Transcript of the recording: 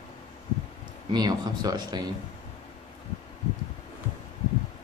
125.